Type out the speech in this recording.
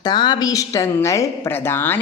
ഭക്താഭീഷ്ടങ്ങൾ പ്രദാനം.